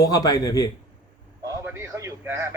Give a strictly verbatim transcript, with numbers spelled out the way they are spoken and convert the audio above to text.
เข้าไปเนี่ยพี่ อ๋อวันนี้เขาหยุดนะฮะ